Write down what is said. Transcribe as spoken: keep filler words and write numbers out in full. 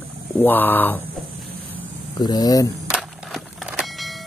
Wow, keren.